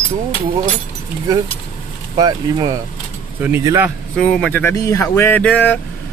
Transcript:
1, 2, 3, 4, 5. So ni je lah. So macam tadi hardware dia.